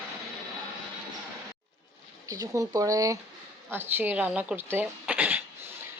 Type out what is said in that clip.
কিছুক্ষণ পরে আসছি রান্না করতে।